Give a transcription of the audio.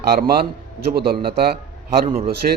আরমান, যুবদল নেতা হারুনুর রশিদ।